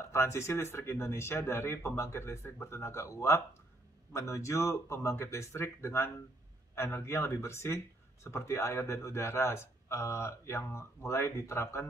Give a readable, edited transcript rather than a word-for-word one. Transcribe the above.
Transisi listrik Indonesia dari pembangkit listrik bertenaga uap menuju pembangkit listrik dengan energi yang lebih bersih seperti air dan udara yang mulai diterapkan.